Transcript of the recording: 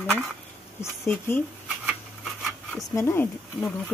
में, जिससे कि इसमें ना।